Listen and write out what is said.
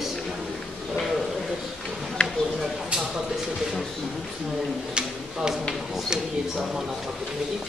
Այնտեղ օրինակ նախատեսել ենք նաև կազմում ռիսկերի և սահմանափակումների։